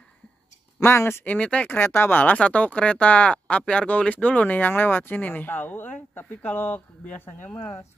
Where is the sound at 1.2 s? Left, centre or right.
Left.